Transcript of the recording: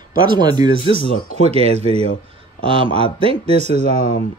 But I just want to do this. This is a quick ass video. I think this is